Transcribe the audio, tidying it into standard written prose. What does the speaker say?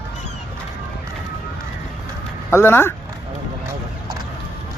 ಅಲ್ದನಾ?